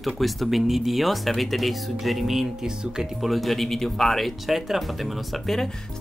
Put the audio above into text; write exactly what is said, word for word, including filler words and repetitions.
Questo ben di Dio. Se avete dei suggerimenti su che tipologia di video fare eccetera, fatemelo sapere.